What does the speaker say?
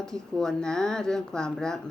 ที่ควรนะเรื่องความรัก